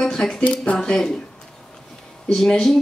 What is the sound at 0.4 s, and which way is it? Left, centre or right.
Speech, left.